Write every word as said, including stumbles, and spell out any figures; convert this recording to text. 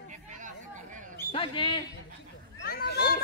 Saque.